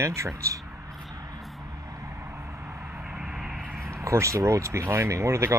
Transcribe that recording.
Entrance. Of course, the road's behind me. What do they got?